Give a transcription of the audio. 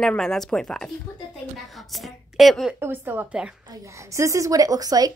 Never mind, that's 0.5. Did you put the thing back up there? It was still up there. Oh, yeah. So this is what it looks like.